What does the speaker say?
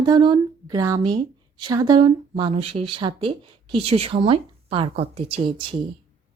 সাধারণ গ্রামে সাধারণ মানুষের সাথে কিছু সময় পার করতে চেয়েছি।